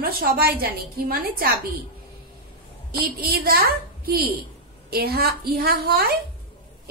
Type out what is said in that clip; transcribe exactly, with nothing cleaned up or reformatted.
সবাই জানি কি মানে চাবি। It is a key. ইহা ইহা হয়।